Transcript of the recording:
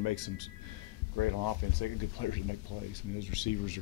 Makes them great on offense. They got good players to make plays. I mean, those receivers are.